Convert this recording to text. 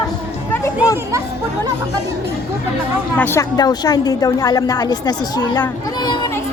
Pwede po, last po, wala kang kadinig ko. Paglakaw na. Nashock daw siya, hindi daw niya alam na alis na si Sheila. Ano yung